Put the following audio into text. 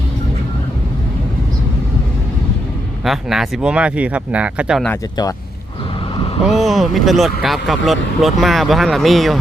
ฮะหนาสิบ่มาพี่ครับหนาเขาเจ้านาจะจอด โอ้มีแต่รถกลับกับรถมาบ่ทันละมีอยู่